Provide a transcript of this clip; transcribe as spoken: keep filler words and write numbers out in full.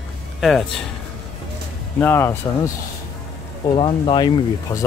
Evet. Ne ararsanız olan daimi bir pazar.